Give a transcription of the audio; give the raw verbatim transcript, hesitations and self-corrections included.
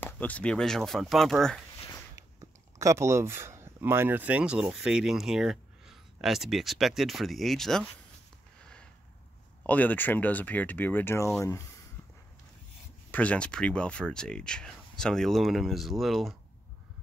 Looks to be original front bumper. A couple of minor things, a little fading here, as to be expected for the age though. All the other trim does appear to be original and presents pretty well for its age. Some of the aluminum is a little